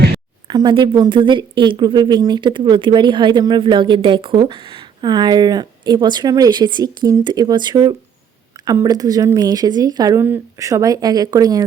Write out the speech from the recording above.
আমাদের বন্ধুদের এই গ্রুপের পিকনিকটা তো প্রতিবারই হয়, তোমরা ভ্লগে দেখো। আর এবছর আমরা এসেছি, কিন্তু এবছর আমরা দুজন মেয়ে এসেছি, কারণ সবাই এক এক করে।